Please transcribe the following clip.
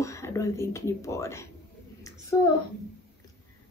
I don't think ni pole. So.